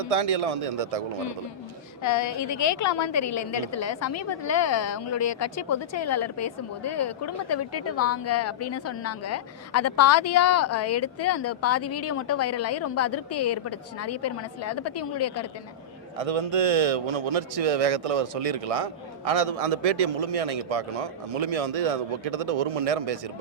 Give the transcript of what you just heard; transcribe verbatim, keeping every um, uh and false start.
தாண்டி எல்லாம் வந்து எந்த தகவலும் வரதில்லை. அஹ் இது கேட்கலாமான்னு தெரியல இந்த இடத்துல. சமீபத்துல உங்களுடைய கட்சி பொதுச் செயலாளர் பேசும்போது குடும்பத்தை விட்டுட்டு வாங்க அப்படின்னு சொன்னாங்க. அதை பாதியா அஹ், எடுத்து அந்த பாதி வீடியோ மட்டும் வைரல் ஆகி ரொம்ப அதிருப்தியை ஏற்படுத்துச்சு நிறைய பேர் மனசுல. அதை பத்தி உங்களுடைய கருத்து என்ன? அது வந்து உண உணர்ச்சி வேகத்தில் அவர் சொல்லியிருக்கலாம். ஆனால் அது அந்த பேட்டியை முழுமையாக நீங்கள் பார்க்கணும். முழுமையாக வந்து அது கிட்டத்தட்ட ஒரு மணி நேரம் பேசியிருப்பார்.